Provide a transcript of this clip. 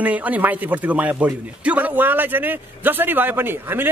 अनि माइतीप्रतिको माया बढी हुने। त्यो उहाँलाई चाहिँ जसरी भए पनि हामीले।